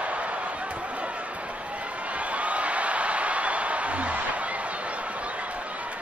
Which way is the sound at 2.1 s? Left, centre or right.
Right.